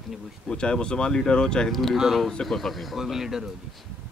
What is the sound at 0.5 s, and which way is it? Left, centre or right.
Speech, centre.